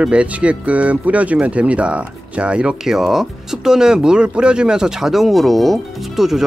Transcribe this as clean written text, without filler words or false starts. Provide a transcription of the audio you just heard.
맺히게끔 뿌려주면 됩니다. 자, 이렇게요. 습도는 물을 뿌려주면서 자동으로 습도 조절.